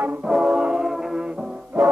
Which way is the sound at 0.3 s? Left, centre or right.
Centre.